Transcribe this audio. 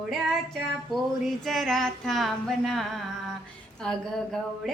गवड्याच्या पोरी जरा थांबना, अग गवड्या.